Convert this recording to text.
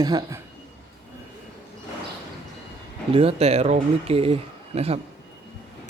ฮะ เหลือแต่โรงลิเกนะครับ